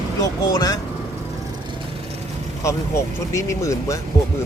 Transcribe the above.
โยโกนะ ขอบ16ชุดนี้มีหมื่นไหมบวกหมื่น